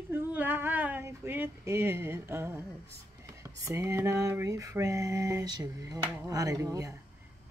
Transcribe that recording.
New life within us. Send a refreshing, Lord. Hallelujah.